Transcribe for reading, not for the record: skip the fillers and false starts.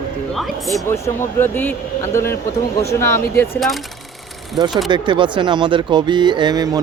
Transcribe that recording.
এই বৈষম্য বিরোধী আন্দোলনের প্রথম ঘোষণা আমি দিয়েছিলাম। দর্শক দেখতে পাচ্ছেন আমাদের কবি এম এ।